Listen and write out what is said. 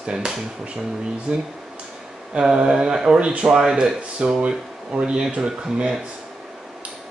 Extension for some reason. And I already tried it, so it already entered a command.